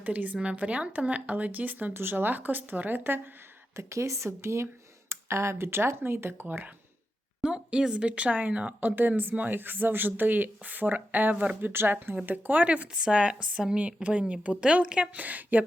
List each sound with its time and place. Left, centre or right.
0.0 s speech: right
1.9 s speech: right
3.8 s speech: right
7.4 s speech: centre; by 12.1 s right
12.2 s speech: right; by 15.1 s centre
15.1 s speech: right